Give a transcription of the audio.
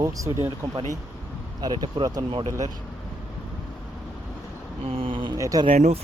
সুইডেনের কোম্পানি, আর এটা পুরাতন মডেলের। এটা রেনো।